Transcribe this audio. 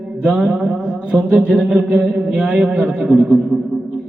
Than സ്വന്തം ജനങ്ങൾക്ക് ന്യായം നടത്തിക്കൊടുക്കും.